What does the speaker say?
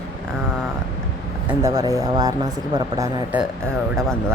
എന്താ പറയുക, വാരണാസിക്ക് പുറപ്പെടാനായിട്ട് ഇവിടെ വന്നതാണ്.